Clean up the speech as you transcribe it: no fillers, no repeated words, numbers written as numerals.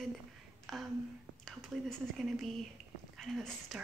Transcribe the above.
Hopefully this is going to be kind of the start.